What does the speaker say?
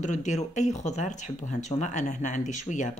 تقدروا ديروا اي خضار تحبوها نتوما. أنا هنا عندي شوية.